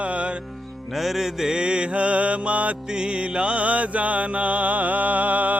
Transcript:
नरदेह मातीला जाणार.